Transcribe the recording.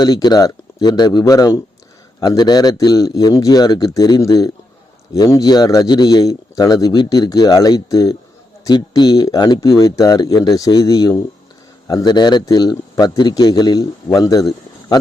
காதலிக்கிறார் என்ற விவரம் அந்த நேரத்தில் எம்ஜிஆருக்கு தெரிந்து எம்ஜிஆர் ரஜினியை தனது வீட்டிற்கு அழைத்து திட்டி அனுப்பி வைத்தார் என்ற செய்தியும் அந்த நேரத்தில் பத்திரிகைகளில் வந்தது.